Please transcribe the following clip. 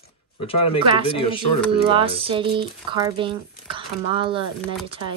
We're trying to make the video shorter for you guys. Lost City, Carving, Kamala, Meditite.